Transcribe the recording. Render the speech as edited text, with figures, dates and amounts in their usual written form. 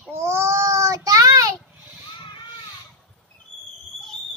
ও তাই।